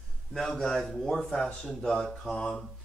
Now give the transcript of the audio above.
Now guys, warfashion.com.